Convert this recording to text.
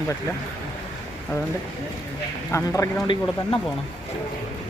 പറ്റില്ല. അതുകൊണ്ട് അണ്ടർഗ്രൗണ്ടിൽ കൂടെ തന്നെ പോകണം.